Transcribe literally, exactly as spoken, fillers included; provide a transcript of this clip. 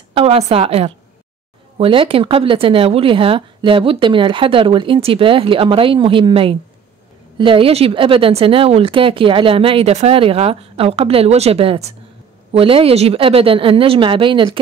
أو عصائر. ولكن قبل تناولها لابد من الحذر والانتباه لأمرين مهمين. لا يجب أبدا تناول الكاكي على معدة فارغة أو قبل الوجبات، ولا يجب أبدا أن نجمع بين.